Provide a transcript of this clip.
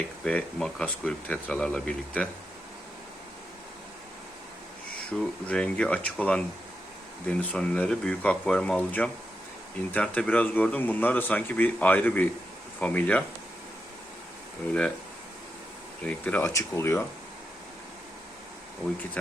Ve makas kuyruk tetralarla birlikte. Şu rengi açık olan denisonileri büyük akvaryuma alacağım. İnternette biraz gördüm. Bunlar da sanki bir ayrı bir familya. Öyle renkleri açık oluyor. O iki tane.